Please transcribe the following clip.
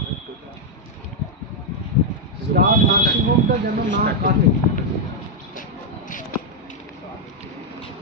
Star নার্সিংহোমটা যেন না কাটে।